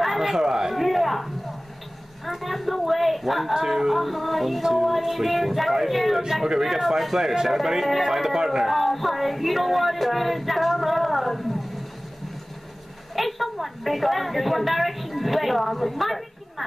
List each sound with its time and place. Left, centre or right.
0.2 s speech: centre
0.7 s speech: centre
2.4 s speech: centre
3.5 s speech: centre
8.6 s child singing: centre
13.1 s a woman's voice: centre